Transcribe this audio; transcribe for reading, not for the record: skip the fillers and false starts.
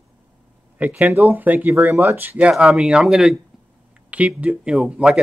Hey, Kendall, thank you very much. Yeah, I mean, I'm going to keep, you know, like I